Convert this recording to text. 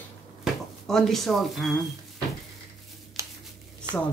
Only salt, ha? Salt.